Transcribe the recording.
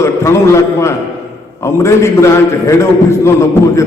98 લાખમાં Amreli branch હેડ ઓફિસનો નફો જે.